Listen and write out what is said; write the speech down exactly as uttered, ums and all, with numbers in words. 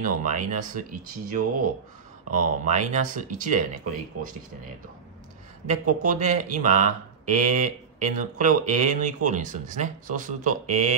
のマイナスいち乗マイナスいちだよね。これ移項してきてねと。で、ここで今、AN、これを AN イコールにするんですね。そうすると